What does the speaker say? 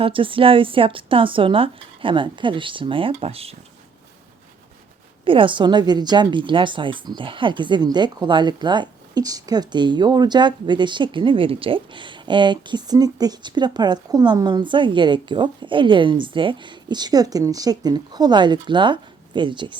Salçası ilavesi yaptıktan sonra hemen karıştırmaya başlıyorum. Biraz sonra vereceğim bilgiler sayesinde herkes evinde kolaylıkla iç köfteyi yoğuracak ve de şeklini verecek. Kesinlikle hiçbir aparat kullanmanıza gerek yok. Ellerinizle iç köftenin şeklini kolaylıkla vereceksiniz.